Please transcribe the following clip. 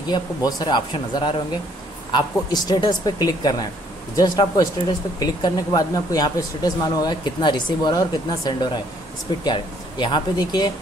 देखिए आपको बहुत सारे ऑप्शन नज़र आ रहे होंगे, आपको स्टेटस पे क्लिक करना है। जस्ट आपको स्टेटस पे क्लिक करने के बाद में आपको यहाँ पे स्टेटस मालूम होगा कितना रिसीव हो रहा है और कितना सेंड हो रहा है, स्पीड क्या है। यहाँ पे देखिए।